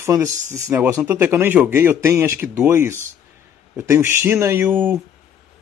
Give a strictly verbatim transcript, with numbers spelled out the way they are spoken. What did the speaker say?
Fã desse, desse negócio, tanto é que eu nem joguei, eu tenho acho que dois. Eu tenho o China e o.